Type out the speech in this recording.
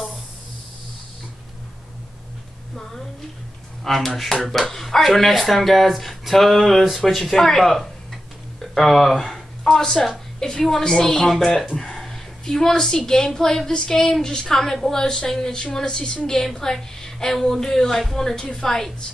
Mine? I'm not sure, but so next time, guys, tell us what you think about. Also, if you want to see Mortal Kombat. If you want to see gameplay of this game, just comment below saying that you want to see some gameplay, and we'll do like 1 or 2 fights.